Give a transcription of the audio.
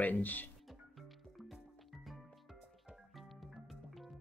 Range.